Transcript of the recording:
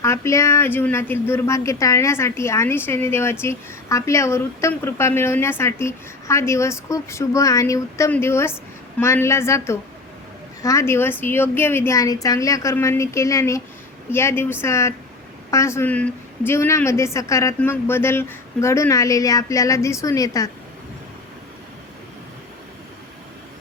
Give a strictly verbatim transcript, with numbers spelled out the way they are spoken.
आपल्या जीवनातील दुर्भाग्य टाळण्यासाठी आणि शनिदेवाची आपल्यावर उत्तम कृपा मिळवण्यासाठी हा दिवस खूप शुभ आणि उत्तम दिवस मानला जातो. हा दिवस योग्य विधी आणि चांगल्या कर्मांनी केल्याने या दिवसापासून जीवनामध्ये सकारात्मक बदल घडून आलेले आपल्याला दिसून येतात.